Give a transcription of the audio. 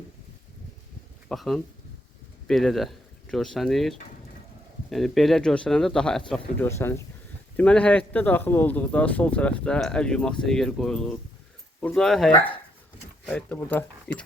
Baxın, belə də görsənir. Yəni belə görsənəndə daha ətraflı görsənir. Deməli, həyətdə daxil olduqda sol tərəfdə əl yumaq üçün yer qoyulub. Burada həyətdə burada it.